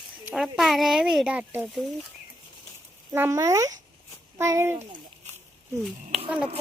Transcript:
നമ്മളെ പഴയ വീടാട്ടത്. നമ്മളെ പഴയ വീട് കണ്ടോ?